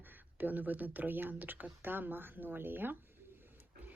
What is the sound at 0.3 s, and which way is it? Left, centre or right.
A woman's voice, right.